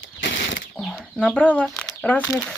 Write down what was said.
О, набрала різних.